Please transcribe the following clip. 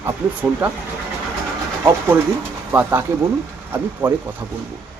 আপনি ফোনটা অফ করে দিন বা তাকে বলুন আমি পরে কথা বলবো।